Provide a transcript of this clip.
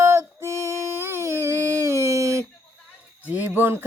জীবন।